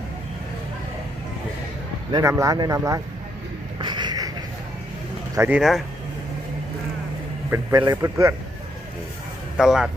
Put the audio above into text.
แนะนำร้านแนะนำร้าน ขายดีนะ เป็นเลยเพื่อนๆนี่ตลาด